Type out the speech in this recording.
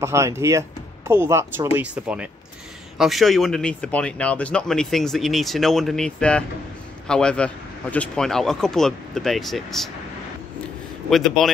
Behind here, pull that to release the bonnet. I'll show you underneath the bonnet now. There's not many things that you need to know underneath there. However, I'll just point out a couple of the basics. With the bonnet